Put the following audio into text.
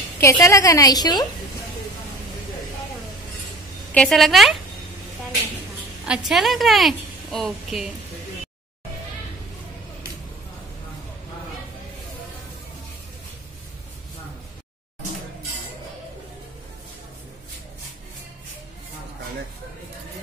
कैसा लगा नाइशु? कैसा लग रहा है? अच्छा लग रहा है। ओके।